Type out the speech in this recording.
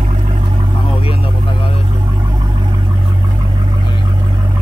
Una jodienda por sacar eso.